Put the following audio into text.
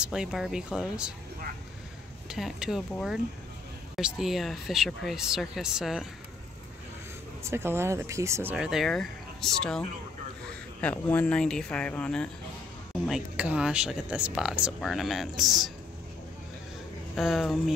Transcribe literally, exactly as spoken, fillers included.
Display Barbie clothes tacked to a board. There's the uh, Fisher-Price circus set. Looks like a lot of the pieces are there still. Got one ninety-five on it. Oh my gosh, look at this box of ornaments. Oh man.